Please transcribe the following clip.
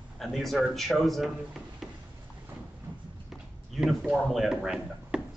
And these are chosen uniformly at random.